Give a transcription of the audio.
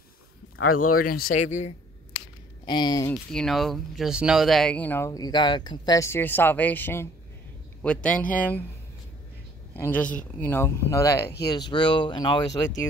Our Lord and Savior. And, you know, just know that, you know, you got to confess your salvation within him. And just, you know, know that he is real and always with you.